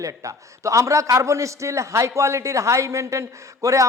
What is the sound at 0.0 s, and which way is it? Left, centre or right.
A man's voice, right.